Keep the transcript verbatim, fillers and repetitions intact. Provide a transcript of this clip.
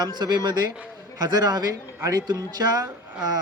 ग्रामसभेमध्ये हजर राहावे आणि तुमच्या.